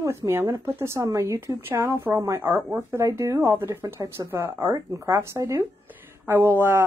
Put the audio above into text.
With me. I'm going to put this on my YouTube channel for all my artwork that I do, all the different types of art and crafts I do. I will.